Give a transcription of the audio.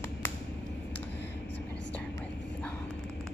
So I'm going to start with.